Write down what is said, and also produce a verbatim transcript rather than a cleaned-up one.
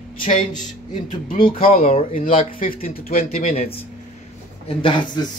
Change into blue color in like fifteen to twenty minutes. And that's the